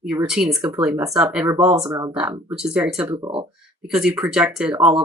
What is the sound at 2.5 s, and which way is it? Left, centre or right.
Speech, centre.